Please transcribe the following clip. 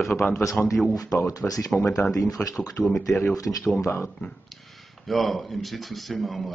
Verband, was haben die aufgebaut? Was ist momentan die Infrastruktur, mit der ihr auf den Sturm warten? Ja, im Sitzungszimmer haben wir